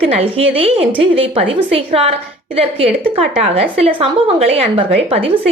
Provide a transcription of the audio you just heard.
நல்கியதே என்று இதை பதிவு செய்கிறார். இதற்கு எடுத்துக்காட்டாக சில சம்பவங்களை அன்பர்கள் பதிவு.